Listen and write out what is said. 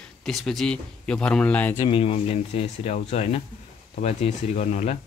त्यसपछि यो फर्मुला लगाए चाहिँ मिनिमम लेन्थ चाहिँ यसरी आउँछ हैन। तपाईँ चाहिँ यसरी गर्नु होला।